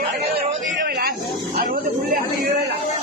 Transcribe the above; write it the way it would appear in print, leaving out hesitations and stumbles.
රෝද ඉර වෙලා. ආ රෝද කුල්ලේ හරි ඉර වෙලා.